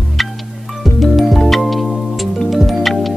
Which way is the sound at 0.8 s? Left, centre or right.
Centre.